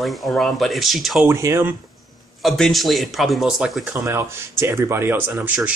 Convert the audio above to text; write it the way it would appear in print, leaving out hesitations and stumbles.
Aram, but if she told him, eventually it'd probably most likely come out to everybody else, and I'm sure